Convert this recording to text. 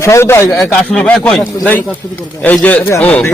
সৌদা কাশুর ভাই কই এই যে।